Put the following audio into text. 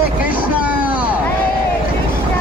Krishna.